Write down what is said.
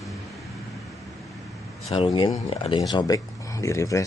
Sarungin, ada yang sobek, di refresh.